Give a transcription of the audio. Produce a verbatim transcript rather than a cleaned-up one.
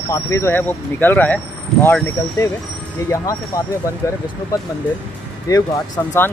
Pathway जो है वो निकल रहा है और निकलते हुए ये यहाँ से पाथवे बनकर विष्णुपद मंदिर, देवघाट, शमशान।